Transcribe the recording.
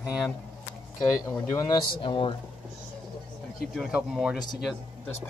Hand. Okay, and we're doing this, and we're gonna keep doing a couple more just to get this.